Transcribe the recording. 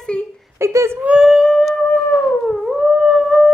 Like this. Woo!